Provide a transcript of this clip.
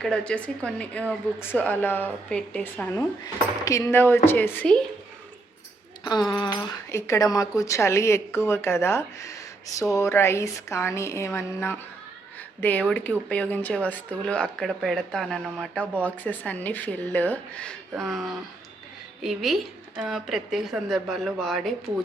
ఇక్కడ వచ్చేసి కొన్ని బుక్స్ అలా పెట్టేశాను. కింద వచ్చేసి ఇక్కడ మాకు చలి ఎక్కువ కదా, సో రైస్ కానీ ఏమన్నా దేవుడికి ఉపయోగించే వస్తువులు అక్కడ పెడతానన్నమాట. బాక్సెస్ అన్నీ ఫిల్. ఇవి ప్రత్యేక సందర్భాల్లో వాడే పూజ.